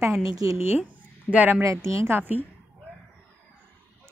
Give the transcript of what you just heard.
पहनने के लिए, गर्म रहती हैं काफ़ी।